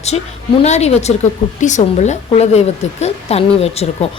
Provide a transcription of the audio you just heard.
முன்னாடி வச்சுருக்க குட்டி சொம்பில் குலதெய்வத்துக்கு தண்ணி வச்சுருக்கோம்.